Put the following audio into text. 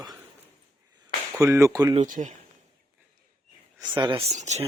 ખુલ્લું ખુલ્લું છે, સરસ છે.